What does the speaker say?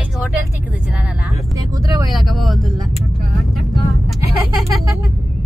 Hotel ತಿಕ್ಕದು ನಾನಲ್ಲ ಕುದುರೆ ಒಯ್ಲಕ ಒಂದಿಲ್ಲ.